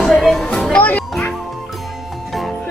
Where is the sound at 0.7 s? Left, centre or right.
Left.